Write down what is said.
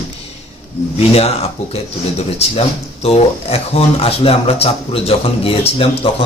বিনা আপুকে তুলে ধরেছিলাম। তো এখন আসলে আমরা চাঁদপুরে যখন গিয়েছিলাম তখন।